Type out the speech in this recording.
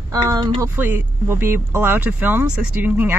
Hopefully we'll be allowed to film so Stephen can